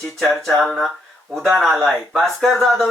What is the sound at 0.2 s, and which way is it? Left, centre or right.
Speech, centre.